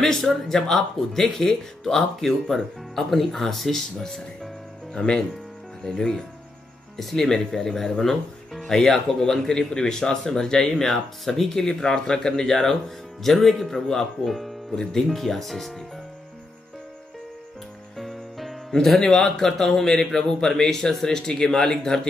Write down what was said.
परमेश्वर जब आपको देखे तो आपके ऊपर अपनी आशीष बरसाए। आमीन, हालेलुया। इसलिए मेरे प्यारे भाई बहनों, आइए आंखों को बंद करिए, पूरे विश्वास से भर जाइए। मैं आप सभी के लिए प्रार्थना करने जा रहा हूं। जरूर है कि प्रभु आपको पूरे दिन की आशीष देगा। धन्यवाद करता हूं मेरे प्रभु परमेश्वर, सृष्टि के मालिक, धरती।